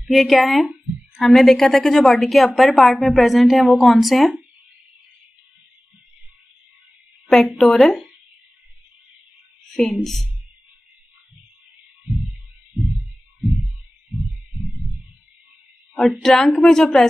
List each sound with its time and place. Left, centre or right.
0.1 s speech: centre
7.2 s a woman's voice: centre
9.7 s a sound: centre
10.0 s speech: centre
12.7 s heart murmur: centre
15.9 s a woman's voice: centre